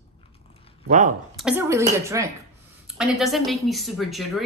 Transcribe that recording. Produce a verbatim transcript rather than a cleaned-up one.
Wow. It's a really good drink. And it doesn't make me super jittery.